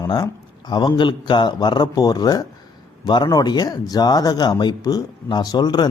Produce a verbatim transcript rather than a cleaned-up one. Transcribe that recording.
அவங்களுக்கு வரப்போகிற வரனுடைய ஜாதக அமைப்பு நான் சொல்கிற.